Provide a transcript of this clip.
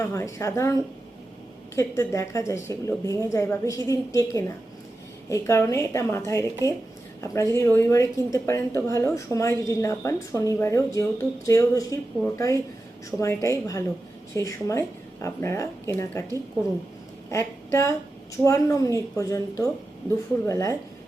হয়, সাধারণ ক্ষেত্রে দেখা যায় সেগুলো ভেঙে যায় বা বেশি দিন টেকে না। এই কারণে এটা মাথায় রেখে আপনারা যদি রবিবারে কিনতে পারেন তো ভালো, সময় যদি না পান শনিবারেও, যেহেতু ত্রয়োদশীর পুরোটাই সময়টাই ভালো, সেই সময় আপনারা কেনাকাটি করুন। 1টা 54 পর্যন্ত দুপুরবেলায়।